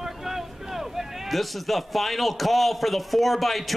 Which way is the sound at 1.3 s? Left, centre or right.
Centre.